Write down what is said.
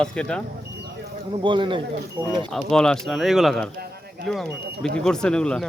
আজকে এটা এখনো বলে নাই। কল আসলেন। এগুলা কার? বিক্রি করছেন এগুলা?